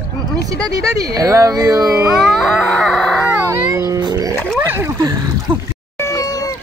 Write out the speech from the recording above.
Si Daddy, Daddy. I love you.